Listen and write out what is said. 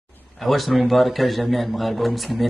عواشر مباركة لجميع المغاربة والمسلمين.